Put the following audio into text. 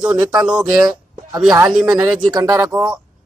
जो नेता लोग है, अभी हाल ही में नरेश जी कंडारा को।